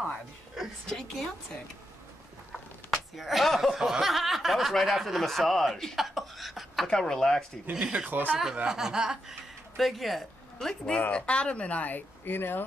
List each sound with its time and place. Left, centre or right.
0.8 s speech: centre
2.9 s speech: centre
6.9 s speech: centre
7.8 s speech: centre
8.1 s speech: right
8.6 s speech: centre
11.1 s speech: centre; by 12.6 s left